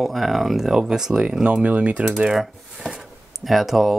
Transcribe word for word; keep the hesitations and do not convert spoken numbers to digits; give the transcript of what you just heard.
And obviously no millimeters there at all.